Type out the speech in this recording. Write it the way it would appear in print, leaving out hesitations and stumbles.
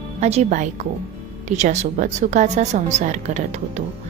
माझी बायको, तिच्यासोबत सुखाचा संसार करत होतो.